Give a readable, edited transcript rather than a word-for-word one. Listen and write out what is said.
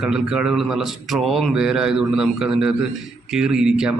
കണ്ടൽക്കാടുകൾ നല്ല സ്ട്രോങ് വേരായതുകൊണ്ട് നമുക്കതിന്റെ അകത്ത് കയറിയിരിക്കാം.